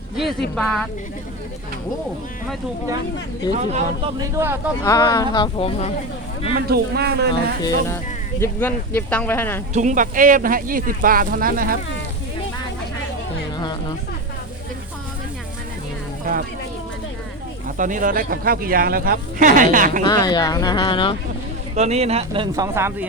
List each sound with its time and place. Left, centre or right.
0.2 s speech: centre
3.6 s speech: right
4.4 s speech: centre
4.8 s speech: centre
6.5 s speech: right
8.4 s speech: centre
9.7 s speech: right
17.7 s speech: right
20.1 s speech: centre
21.8 s speech: right; by 23.0 s centre